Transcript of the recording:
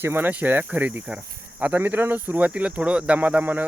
हिशोबानं शेळ्या खरेदी करा. आता मित्रांनो, सुरुवातीला थोडं दमादमानं.